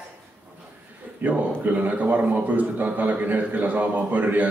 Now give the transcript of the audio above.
Joo, kyllä näitä varmaan pystytään tälläkin hetkellä saamaan pörriä.